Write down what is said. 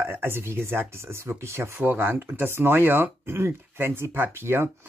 Also wie gesagt, das ist wirklich hervorragend. Und das neue Fancy Papier.